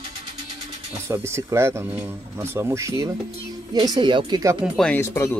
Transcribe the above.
Na sua bicicleta, na sua mochila. E é isso aí, é o que que acompanha esse produto.